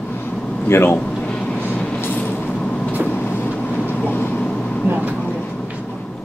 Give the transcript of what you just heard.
You know. No, I'm good.